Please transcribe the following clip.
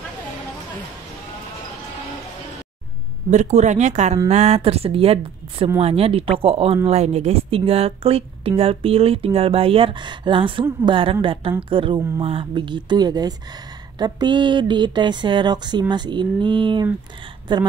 Berkurangnya karena tersedia semuanya di toko online ya guys. Tinggal klik, tinggal pilih, tinggal bayar, langsung barang datang ke rumah begitu ya guys. Tapi di ITC Roxy Mas ini termasuk